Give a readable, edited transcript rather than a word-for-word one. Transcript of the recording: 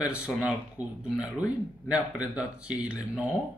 Personal cu dumnealui, ne-a predat cheile nouă.